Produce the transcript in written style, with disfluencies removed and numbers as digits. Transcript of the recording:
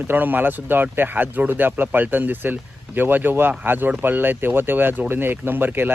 मित्रांनो, मला सुद्धा वाटते हात जोडू दे आपला पलटण दिसेल. जेव्हा जेव्हा हा जोड पडलाय तेव्हा तेव्हा या जोडीने एक नंबर केला.